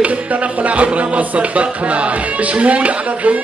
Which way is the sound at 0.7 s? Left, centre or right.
Right.